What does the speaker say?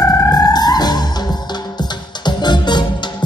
(no speech)